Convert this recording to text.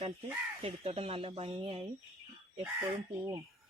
കാലത്ത് ചെടിത്തോട്ടം നല്ല ഭംഗിയായി എപ്പോഴും പൂവും.